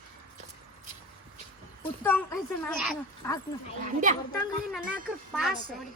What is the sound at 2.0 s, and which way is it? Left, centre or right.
Speech, centre.